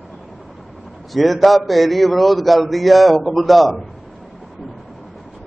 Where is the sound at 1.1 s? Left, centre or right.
Centre.